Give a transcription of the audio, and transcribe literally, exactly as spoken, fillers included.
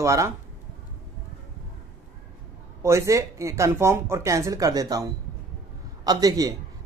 दोबारा और इसे कंफर्म और कैंसिल कर देता हूँ। अब देखिए।